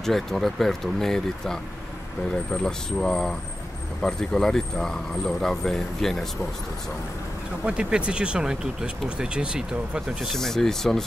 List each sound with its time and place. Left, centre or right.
0.0 s speech: centre
7.6 s speech: right
10.3 s speech: centre